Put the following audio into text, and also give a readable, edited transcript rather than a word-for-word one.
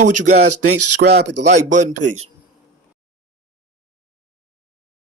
What you guys think. Subscribe, hit the like button. Peace.